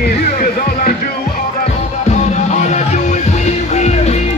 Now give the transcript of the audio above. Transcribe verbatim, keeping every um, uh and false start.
Cause all I do, all I, all I, all I, all I do is win, win, win.